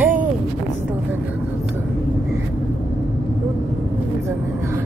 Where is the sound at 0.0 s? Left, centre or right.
Centre.